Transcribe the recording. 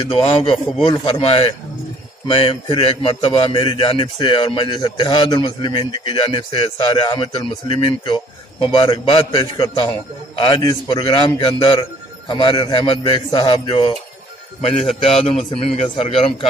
दुआओं को कबूल फरमाए। मैं फिर एक मरतबा मेरी जानिब से और मजलिस इत्तेहादुल मुस्लिमीन की जानिब से सारे आमतुल मुस्लिमीन को मुबारकबाद पेश करता हूँ। आज इस प्रोग्राम के अंदर हमारे रहमत बेग साहब जो मजलिस इत्तेहादुल मुस्लिमीन के सरगर्म।